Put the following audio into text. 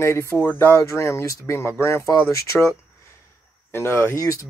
84 Dodge Ram used to be my grandfather's truck, and he used to